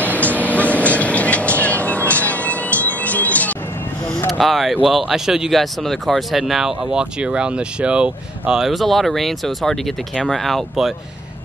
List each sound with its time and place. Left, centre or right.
0.0 s vehicle: centre
4.3 s speech: centre